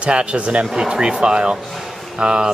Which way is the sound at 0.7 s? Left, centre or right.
Centre.